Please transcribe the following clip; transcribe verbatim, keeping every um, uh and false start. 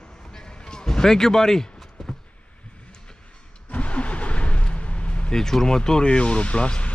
Thank you, buddy. Deci următorul Europlast.